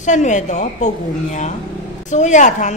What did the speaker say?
ဆက်နွယ်သောပုဂ္ဂိုလ်များ အစိုးရဌာန။